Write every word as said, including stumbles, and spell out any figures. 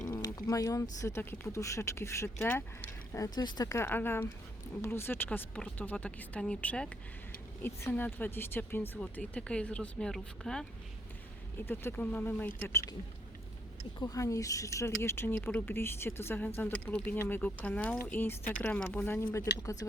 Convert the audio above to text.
Mający takie poduszeczki wszyte. To jest taka ala bluzeczka sportowa, taki staniczek. I cena dwadzieścia pięć złotych. I taka jest rozmiarówka. I do tego mamy majteczki. I kochani, jeżeli jeszcze nie polubiliście, to zachęcam do polubienia mojego kanału i Instagrama, bo na nim będę pokazywać.